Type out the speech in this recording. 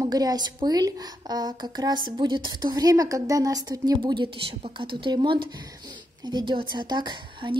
Грязь, пыль как раз будет в то время, когда нас тут не будет еще, пока тут ремонт ведется. А так они.